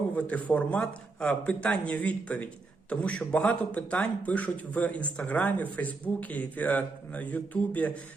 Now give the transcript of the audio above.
Формат питання-відповідь, тому що багато питань пишуть в Інстаграмі, Фейсбуці, в Ютубі.